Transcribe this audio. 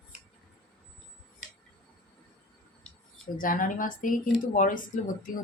তো জানুয়ারি মাস থেকে কিন্তু বড় স্কুলে ভর্তি।